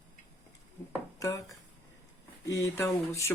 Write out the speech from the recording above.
Так. І там, щоб